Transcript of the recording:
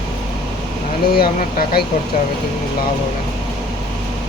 নাহলে ওই আপনার টাকাই খরচা হবে, কিছু লাভ হবে না।